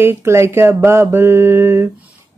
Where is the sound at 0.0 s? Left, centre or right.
Right.